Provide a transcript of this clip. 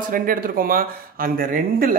ரெண்டு எடுத்திருக்கோமா, அந்த ரெண்டில்.